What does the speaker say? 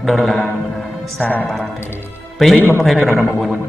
ដុល្លារមិនអាចសាងបានទេ។ 229។